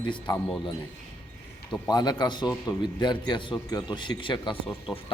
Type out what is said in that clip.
कधीच थांबवलं नाही. तो पालक असो, तो विद्यार्थी असो किंवा तो शिक्षक असो, तो.